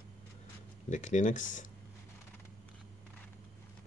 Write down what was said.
الكلينكس.